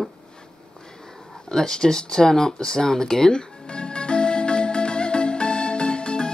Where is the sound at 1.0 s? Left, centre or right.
Centre.